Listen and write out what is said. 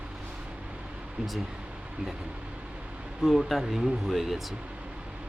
যে দেখেন পুরোটা রিমুভ হয়ে গেছে।